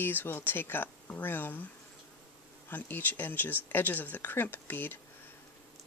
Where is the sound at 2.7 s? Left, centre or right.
Left.